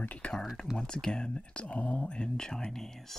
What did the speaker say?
Warranty card. Once again, it's all in Chinese.